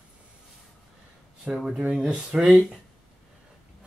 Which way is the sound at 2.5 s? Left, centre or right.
Centre.